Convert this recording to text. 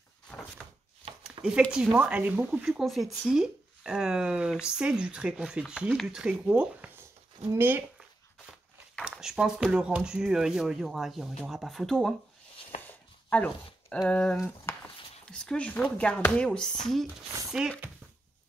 Effectivement, elle est beaucoup plus confetti. C'est du très confetti, du très gros. Mais je pense que le rendu, il y aura pas photo. Hein. Alors, ce que je veux regarder aussi, c'est...